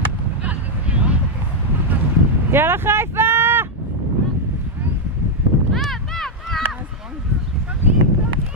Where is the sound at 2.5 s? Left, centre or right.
Right.